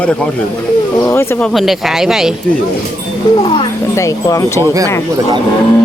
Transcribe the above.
ได้ของถือมาแล้ว โอ้ยเฉพาะเพิ่นได้ขายไว้ ที่ เพิ่นได้ของถือมา บ่ได้ขาย